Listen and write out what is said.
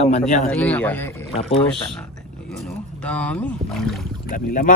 Laman niya. Tingnan ko, Tapos, natin. Ayun oh, dami. Daming laman.